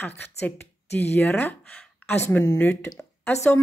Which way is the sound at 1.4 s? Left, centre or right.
Left.